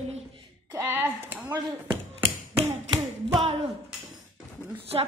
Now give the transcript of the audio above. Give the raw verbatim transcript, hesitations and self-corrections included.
I'm gonna bottle.